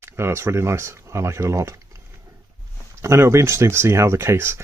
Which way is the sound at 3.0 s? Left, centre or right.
Right.